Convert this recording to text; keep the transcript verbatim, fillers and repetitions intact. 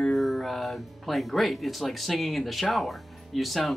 You're uh, playing great, it's like singing in the shower. You sound